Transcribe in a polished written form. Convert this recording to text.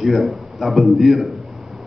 Dia da Bandeira.